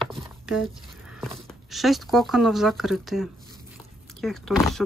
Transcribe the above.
5, 6 коконов закрытые. Я их тоже сюда.